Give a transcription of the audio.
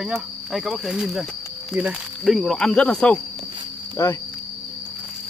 Nhá. Đây các bác thấy nhìn đây, nhìn này, đinh của nó ăn rất là sâu. Đây.